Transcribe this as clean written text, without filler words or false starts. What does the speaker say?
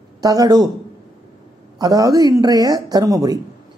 தகடூர், அதாவது இன்றைய தருமபுரி.